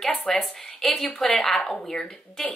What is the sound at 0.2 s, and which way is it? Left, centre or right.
Speech, centre.